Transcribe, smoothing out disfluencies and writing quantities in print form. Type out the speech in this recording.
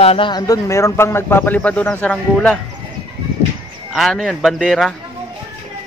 Na, andun, meron pang nagpapalipad doon ng saranggola. Ano yun, bandera.